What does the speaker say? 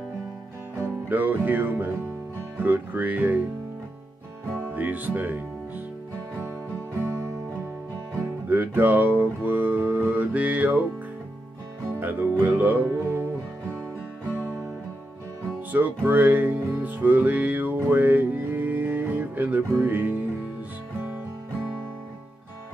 No human could create these things. The dogwood, the oak, and the willow so gracefully wave in the breeze.